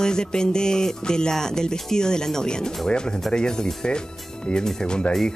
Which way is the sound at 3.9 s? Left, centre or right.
Left.